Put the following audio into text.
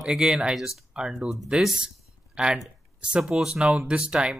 Again, I just undo this, and suppose now this time